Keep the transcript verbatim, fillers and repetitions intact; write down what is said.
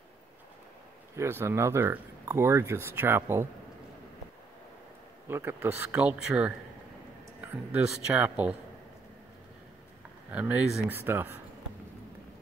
Here's another gorgeous chapel. Look at the sculpture in this chapel. Amazing stuff.